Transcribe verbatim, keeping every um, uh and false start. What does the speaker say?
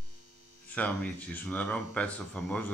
Ciao amici, suonerò un pezzo famoso.